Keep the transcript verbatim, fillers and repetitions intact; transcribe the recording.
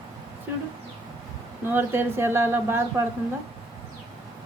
చూడు, నోరు తెరిచి ఎలా ఎలా బాధపడుతుందో.